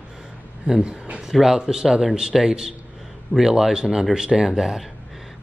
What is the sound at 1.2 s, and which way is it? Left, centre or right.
Speech, centre.